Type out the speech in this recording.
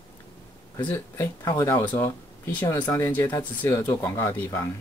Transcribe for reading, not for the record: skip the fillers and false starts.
可是，他回答我说，PChome 的商店街它只适合做广告的地方。